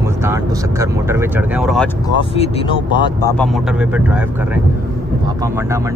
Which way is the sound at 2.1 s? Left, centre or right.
Centre.